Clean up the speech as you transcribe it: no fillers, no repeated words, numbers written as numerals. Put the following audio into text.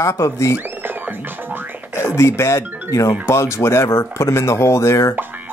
Top of the bad, you know, bugs, whatever, put them in the hole there.